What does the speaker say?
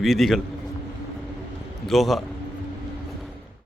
வீதிகள் தோஹா.